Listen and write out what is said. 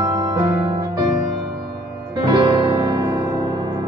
(no speech)